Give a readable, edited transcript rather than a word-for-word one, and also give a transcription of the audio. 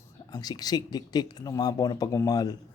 Ang siksik, dikdik, at umapaw na pagmamahal.